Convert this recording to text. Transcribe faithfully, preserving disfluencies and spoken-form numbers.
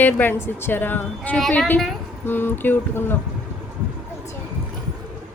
Hair bands ఇచ్చారా? చూపి. క్యూట్గా ఉన్నావు.